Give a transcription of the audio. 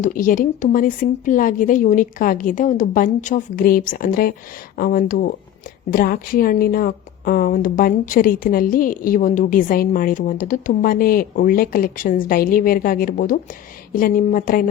ಒಂದು ಇಯರಿಂಗ್ ತುಂಬಾ ಸಿಂಪಲ್ ಆಗಿದೆ, ಯೂನಿಕ್ ಆಗಿದೆ. ಒಂದು bunch of grapes, ಅಂದರೆ ಒಂದು ದ್ರಾಕ್ಷಿ ಹಣ್ಣಿನ ಒಂದು ಬಂಚ್ ರೀತಿನಲ್ಲಿ ಈ ಒಂದು ಡಿಸೈನ್ ಮಾಡಿರುವಂಥದ್ದು. ತುಂಬಾ ಒಳ್ಳೆ ಕಲೆಕ್ಷನ್ಸ್, ಡೈಲಿ ವೇರ್ಗಾಗಿರ್ಬೋದು, ಇಲ್ಲ ನಿಮ್ಮ ಹತ್ರ.